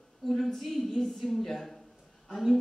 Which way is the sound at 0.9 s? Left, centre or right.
Centre.